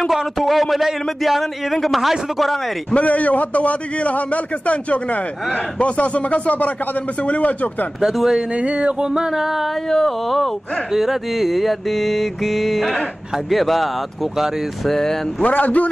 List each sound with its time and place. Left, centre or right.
0.1 s mantra: centre
2.9 s a man's voice: left
8.0 s mantra: centre
8.5 s a sound: right
9.3 s a sound: centre
9.8 s mantra: centre
14.9 s speech: centre
15.4 s a man's voice: left